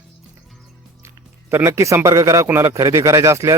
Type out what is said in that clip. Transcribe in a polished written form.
तर नक्की संपर्क करा कुणाला खरेदी करायचं असल्यास.